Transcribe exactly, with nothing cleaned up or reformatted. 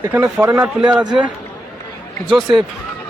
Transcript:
এখানে foreigner player আছে Joseph.